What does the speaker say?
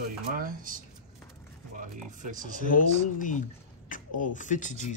Show you mine while he fixes his. Holy, oh, 50 G's.